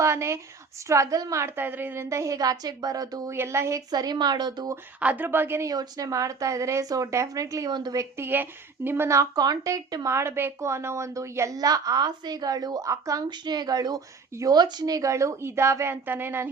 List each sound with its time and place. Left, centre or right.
0.0 s speech: right
2.0 s speech: right
3.3 s speech: right
3.8 s speech: right
4.9 s speech: centre
5.6 s speech: right
7.7 s speech: right
7.9 s speech: right
9.3 s speech: right
13.3 s speech: right
16.0 s speech: right